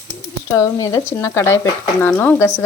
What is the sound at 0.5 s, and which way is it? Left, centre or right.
Speech, centre.